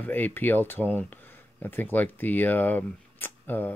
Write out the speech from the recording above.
APL tone. I think like the